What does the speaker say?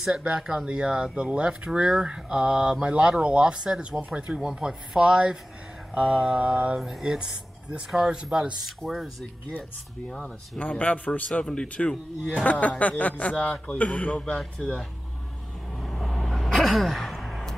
Set back on the left rear. My lateral offset is 1.3, 1.5. This car is about as square as it gets, to be honest with you. Not bad for a 72. Yeah, exactly. We'll go back to the.